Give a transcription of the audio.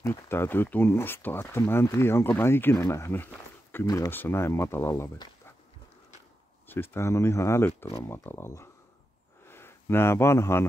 Nyt täytyy tunnustaa, että mä en tiedä, onko mä ikinä nähnyt Kymijoessa näin matalalla vettä. Siis tämähän on ihan älyttömän matalalla. Nämä vanhan